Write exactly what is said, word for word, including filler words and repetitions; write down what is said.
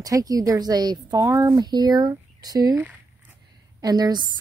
Take you, there's a farm here too, and there's